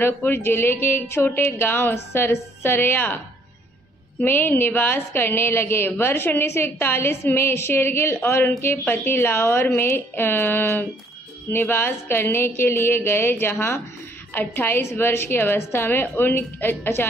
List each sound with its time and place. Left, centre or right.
0.0 s a woman's voice: left
4.2 s a woman's voice: left